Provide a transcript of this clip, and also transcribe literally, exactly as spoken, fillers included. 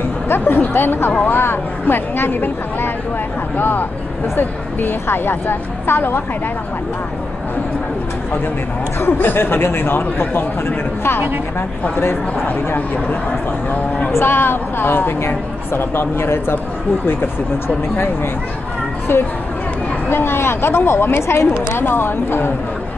ก็ตื่นเต้นค่ะ เพราะว่าเหมือนงานนี้เป็นครั้งแรกด้วยค่ะ ก็รู้สึกดีค่ะ อยากจะทราบแล้วว่าใครได้รางวัลบ้าง เข้าเรื่องเลยเนาะ เข้าเรื่องเลยเนาะตรงๆเข้าเรื่องเลยเนาะ ค่ะ เป็นไงบ้างพอจะได้ทราบข่าวหรือยังเกี่ยวกับเรื่องของอักษรย่อ ทราบค่ะ เออเป็นไงสำหรับเรามีอะไรจะพูดคุยกับสื่อมวลชนไหมคะยังไง คือยังไงอ่ะก็ต้องบอกว่าไม่ใช่หนูแน่นอนค่ะ เออ